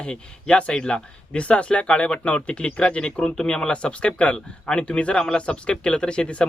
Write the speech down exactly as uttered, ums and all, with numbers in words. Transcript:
आहे या साईडला दिसत असल्या काळ्या बटनावरती क्लिक करा, जेणेकरून तुम्ही आम्हाला सबस्क्राईब कराल आणि तुम्ही जर आम्हाला सबस्क्राईब केलं तर शेती.